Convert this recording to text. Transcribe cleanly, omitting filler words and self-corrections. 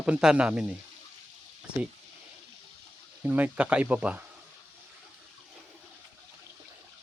Punta namin eh. Kasi may kakaiba ba?